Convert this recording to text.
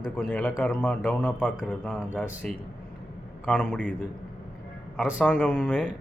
கொஞ்சம் இளக்காரமாக டவுனாக பார்க்குறது தான் ஜாஸ்தி காண முடியுது. அரசாங்கமுமே.